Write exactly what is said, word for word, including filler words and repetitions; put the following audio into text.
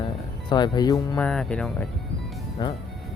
ซอยพยุงมาพี่น้องเอ้ย เนาะ.